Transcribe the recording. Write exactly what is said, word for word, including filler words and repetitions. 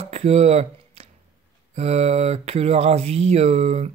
Que, euh, que leur avis euh,